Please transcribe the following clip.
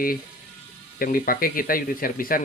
Yang dipakai kita unit servisan.